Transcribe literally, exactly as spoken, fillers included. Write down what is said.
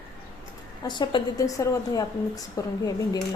अशा पद्धतीने सर्व दही आपण मिक्स करून घेऊया भेंडीला.